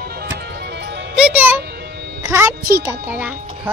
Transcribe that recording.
তুতে খাচ্ছি টাটারা।